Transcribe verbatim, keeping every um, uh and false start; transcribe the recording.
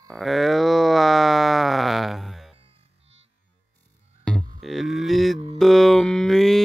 Ela. Ele domina.